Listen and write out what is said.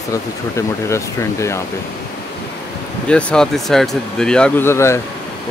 इस तरह से छोटे मोटे रेस्टोरेंट है यहाँ पे। ये साथ इस साइड से दरिया गुजर रहा है।